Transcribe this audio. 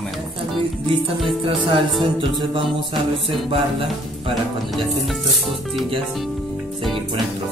Ya está lista nuestra salsa, entonces vamos a reservarla para cuando ya estén nuestras costillas seguir con el proceso.